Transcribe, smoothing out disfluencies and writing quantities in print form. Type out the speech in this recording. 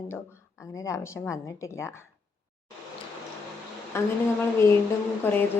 എന്തോ അങ്ങനെ ഒരു ആവശ്യം വന്നിട്ടില്ല. അങ്ങനെ നമ്മൾ വീണ്ടും കുറേ.